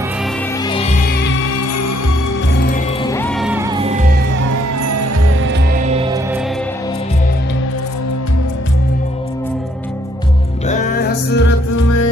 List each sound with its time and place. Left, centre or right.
2.7 s music: centre
3.3 s music: centre
4.7 s music: right
5.9 s music: centre
10.7 s music: left